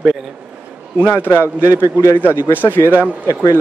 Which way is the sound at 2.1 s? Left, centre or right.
Left.